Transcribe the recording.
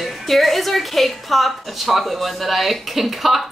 Here is our cake pop, a chocolate one that I concocted.